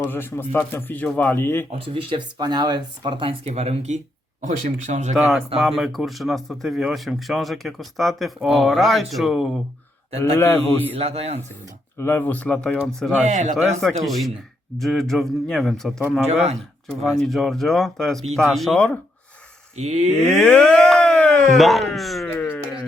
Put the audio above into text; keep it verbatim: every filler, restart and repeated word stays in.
Żeśmy ostatnio fiziowali. Oczywiście wspaniałe spartańskie warunki. Osiem książek jako statyw. Tak, mamy kurczę na statywie osiem książek jako statyw. O, O, Raichu! Ten taki Lewus. latający chyba. Lewus latający Raichu. To jest Nie, latający to był jakiś inny. Dż- Dżo- nie wiem co to nawet. Giovanni. Giovanni Giorgio. To jest P G. Ptaszor. I... Nice.